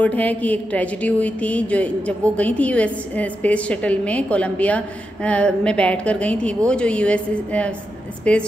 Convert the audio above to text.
है कि एक ट्रेजिडी हुई थी जो जब वो गई थी US space shuttle में, कोलंबिया में बैठकर गई थी वो, जो यूएस स्पेस।